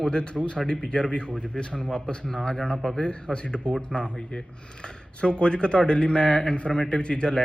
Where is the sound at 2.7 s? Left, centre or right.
Centre.